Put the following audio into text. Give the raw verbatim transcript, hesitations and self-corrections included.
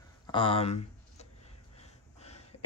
Um,